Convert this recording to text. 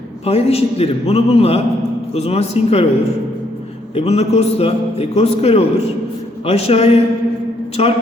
Payda eşitlerim. Bunu bununla o zaman sin kare olur. Bunda cos'la cos kare olur. Aşağıya çarp.